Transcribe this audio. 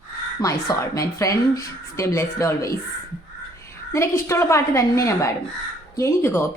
My soulmate friend, stay blessed always. നിനക്കിഷ്ടമുള്ള പാട്ട് തന്നെ ഞാൻ പാടും. എനിക്ക് കോപ്പി.